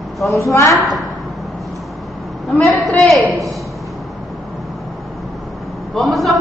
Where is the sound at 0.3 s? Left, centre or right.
Left.